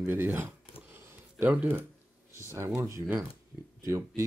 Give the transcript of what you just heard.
Video. Don't do it. Just, I warned you now. You'll be.